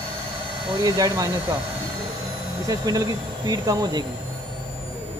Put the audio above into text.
और ये Z- का, इससे स्पिंडल की स्पीड कम हो जाएगी।